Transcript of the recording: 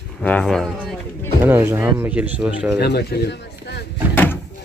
Rahmat. Mana o'sha hamma kelishni boshladi. Hamma kelyapti.